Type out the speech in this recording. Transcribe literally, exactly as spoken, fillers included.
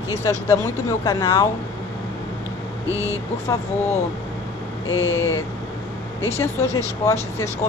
Que isso ajuda muito o meu canal. E, por favor, é, deixem as suas respostas, seus comentários.